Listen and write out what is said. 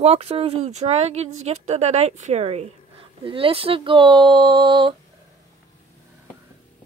Walk through to Dragon's Gift of the Night Fury. Let's go.